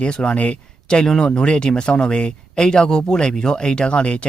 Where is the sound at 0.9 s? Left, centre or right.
Centre.